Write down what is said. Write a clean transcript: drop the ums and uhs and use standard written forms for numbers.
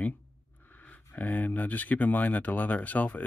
And just keep in mind that the leather itself